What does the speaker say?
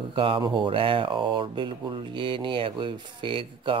काम हो रहा है और बिल्कुल ये नहीं है कोई फेक काम।